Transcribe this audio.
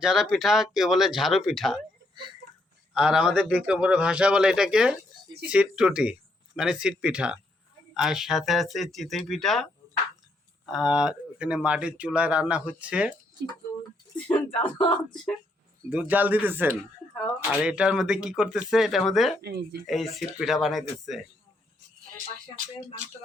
ঝাড়া পিঠা, কেউ বলে ঝাড়ু পিঠা, আর আমাদের বিক্রমপুরের ভাষা বলে এটাকে সিটটুটি, মানে সিট পিঠা। আর সাথে আছে চিতই পিঠা। আর ওখানে মাটির চুলায় রান্না হচ্ছে, দুধ জাল দিতেছেন। আর এটার মধ্যে কি করতেছে? এটার মধ্যে এই সিট পিঠা বানাইতেছে।